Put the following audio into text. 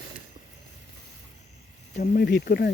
จำไม่ผิดก็น่า